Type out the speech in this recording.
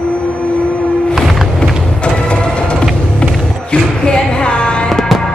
You can't hide.